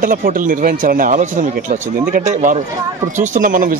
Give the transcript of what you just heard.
ఆటల పోటీలు నిర్వహించాలనే ఆలోచన మీకు ఎట్లా వచ్చింది? ఎందుకంటే వారు ఇప్పుడు చూస్తున్న మనం.